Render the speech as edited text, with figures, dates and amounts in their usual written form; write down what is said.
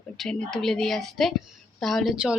ট্রেনে তুলে দিয়ে আসতে। তাহলে চল।